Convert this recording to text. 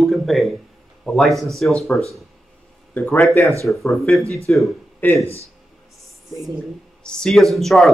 Can pay a licensed salesperson? The correct answer for 52 is C. C as in Charlie.